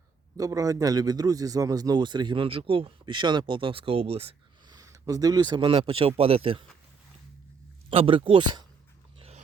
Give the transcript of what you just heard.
Доброго дня, любі друзі! З вами знову Сергій Манжуков, Піщана, Полтавська область. Ось дивлюся, мене почав падати абрикос.